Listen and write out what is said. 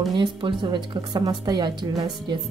Вполне использовать как самостоятельное средство.